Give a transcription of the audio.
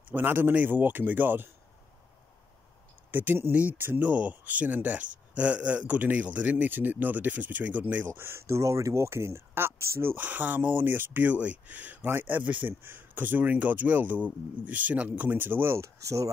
When Adam and Eve were walking with God, they didn't need to know sin and death, good and evil. They didn't need to know the difference between good and evil. They were already walking in absolute harmonious beauty, right? Everything. Because they were in God's will. Sin hadn't come into the world. So,